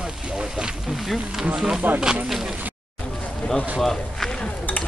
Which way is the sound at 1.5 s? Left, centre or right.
Centre.